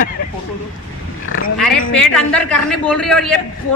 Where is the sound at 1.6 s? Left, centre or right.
Centre.